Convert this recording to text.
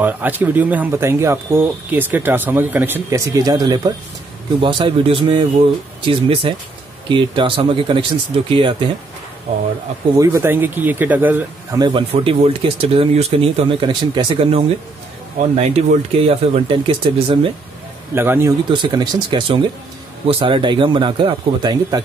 और आज की वीडियो में हम बताएंगे आपको कि इसके ट्रांसफार्मर के कनेक्शन कैसे किए जाएं रिले पर, क्योंकि बहुत सारी वीडियोस में वो चीज़ मिस है कि ट्रांसफार्मर के कनेक्शंस जो किए जाते हैं। और आपको वो भी बताएंगे कि ये किट अगर हमें 140 वोल्ट के स्टेबलाइजर में यूज़ करनी है तो हमें कनेक्शन कैसे करने होंगे, और 90 वोल्ट के या फिर 110 के स्टेबलाइजर में लगानी होगी तो उसके कनेक्शंस कैसे होंगे, वो सारा डायग्राम बनाकर आपको बताएंगे। ताकि।